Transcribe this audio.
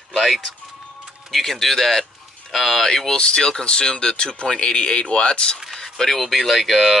light, you can do that. It will still consume the 2.88 watts, but it will be like a